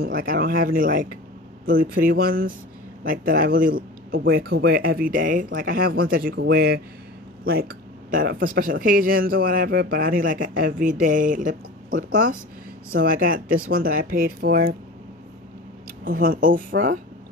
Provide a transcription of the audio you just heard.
Like, I don't have any like really pretty ones like that I really could wear every day. Like, I have ones that you could wear like that for special occasions or whatever, but I need like an everyday lip gloss. So I got this one that I paid for from Ofra.